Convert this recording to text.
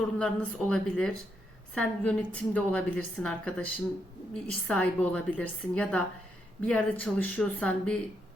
Sorunlarınız olabilir. Sen yönetimde olabilirsin arkadaşım, bir iş sahibi olabilirsin ya da bir yerde çalışıyorsan bir